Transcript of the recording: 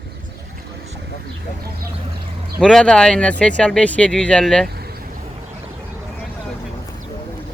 Burada aynı. Seç al 5750.